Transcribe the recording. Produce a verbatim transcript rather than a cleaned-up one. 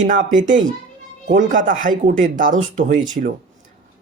না পেতেই কলকাতা হাইকোর্টের দ্বারস্থ হয়েছিল।